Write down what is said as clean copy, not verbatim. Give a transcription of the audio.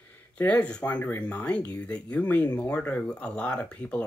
Today I just wanted to remind you that you mean more to a lot of people